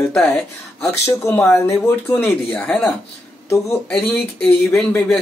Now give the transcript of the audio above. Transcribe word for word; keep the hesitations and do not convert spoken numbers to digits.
मिलता है, अक्षय कुमार ने वोट क्यों नहीं दिया है ना। तो I think एक इवेंट में भी।